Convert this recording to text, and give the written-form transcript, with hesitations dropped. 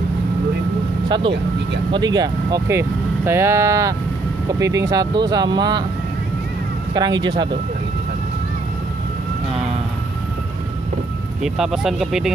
10.000. Satu? Tiga. Oh, tiga. Oke. Saya kepiting satu sama kerang hijau satu. Kerang hijau satu. Nah, kita pesan kepiting.